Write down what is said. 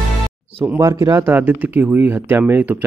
सोमवार की रात आदित्य की हुई हत्या में।